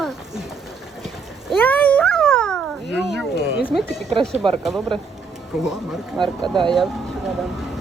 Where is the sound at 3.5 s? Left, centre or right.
Centre.